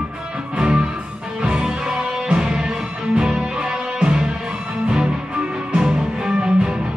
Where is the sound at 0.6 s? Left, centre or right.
Right.